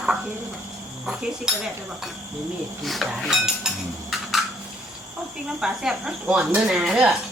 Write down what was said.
เคได้บ่โอเคซิกาเรตได้บ่ ไม่มีที่จาน โอ้พริกน้ำปลาแซ่บนะ อ่อนเนื้อนาเด้อ